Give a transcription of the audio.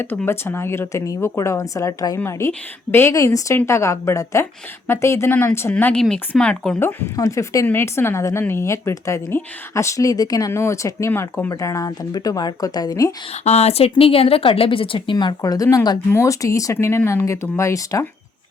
ತುಂಬ ಚೆನ್ನಾಗಿರುತ್ತೆ. ನೀವು ಕೂಡ ಒಂದು ಸಲ ಟ್ರೈ ಮಾಡಿ, ಬೇಗ ಇನ್ಸ್ಟೆಂಟಾಗಿ ಆಗಿಬಿಡತ್ತೆ. ಮತ್ತು ಇದನ್ನು ನಾನು ಚೆನ್ನಾಗಿ ಮಿಕ್ಸ್ ಮಾಡಿಕೊಂಡು ಒಂದು 15 ಮಿನಿಟ್ಸ್ ನಾನು ಅದನ್ನು ನೆನೆಯಕ್ಕೆ ಬಿಡ್ತಾಯಿದ್ದೀನಿ. ಅಷ್ಟರಲ್ಲಿ ಇದಕ್ಕೆ ನಾನು ಚಟ್ನಿ ಮಾಡ್ಕೊಂಬಿಡೋಣ ಅಂತಂದ್ಬಿಟ್ಟು ಮಾಡ್ಕೋತಾ ಇದ್ದೀನಿ. ಚಟ್ನಿಗೆ ಅಂದರೆ ಕಡಲೆ ಬೀಜ ಚಟ್ನಿ ಮಾಡ್ಕೊಳ್ಳೋದು. ನಂಗೆ ಆಲ್ಮೋಸ್ಟ್ ಈ ಚಟ್ನಿನೇ ನನಗೆ ತುಂಬ ಇಷ್ಟ.